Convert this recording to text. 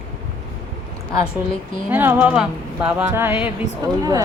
আসলে কি না, বাবা বাবা ওই।